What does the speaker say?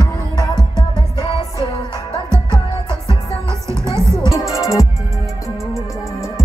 Robię to bez dresu. Bardzo polecam seks z fitnessu. Dlatego ja pójdę.